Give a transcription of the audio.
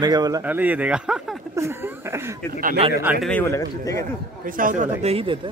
मैं क्या बोला? अरे ये देखा। आंटी नहीं बोलेगा, चुतिया क्या तू? पैसा होता तो दे ही देते।